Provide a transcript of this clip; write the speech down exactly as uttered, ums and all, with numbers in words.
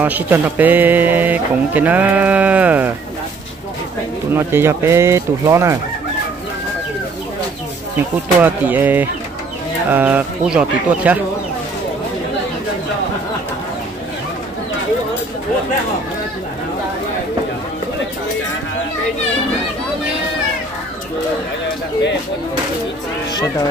Xin cho nó bé cũng cái nó tụi nó chỉ cho bé tụi lo nè những cú tua thì ờ cú giò thì tua thế.